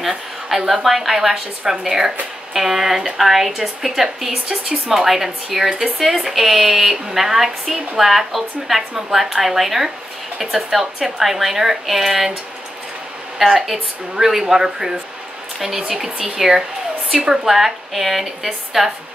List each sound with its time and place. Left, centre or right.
0.0 s speech: centre
13.4 s speech: centre